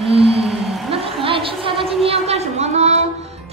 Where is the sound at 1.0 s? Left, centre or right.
Right.